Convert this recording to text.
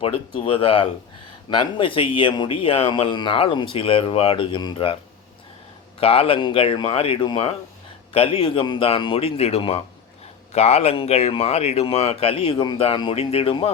படுத்துவதால் நன்மை செய்ய முடியாமல் நாளும் சிலர் வாடுகின்றார். காலங்கள் மாறிடுமா? கலியுகம்தான் முடிந்திடுமா? காலங்கள் மாறிடுமா? கலியுகம்தான் முடிந்திடுமா?